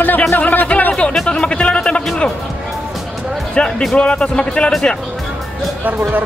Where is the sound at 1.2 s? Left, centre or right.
Left.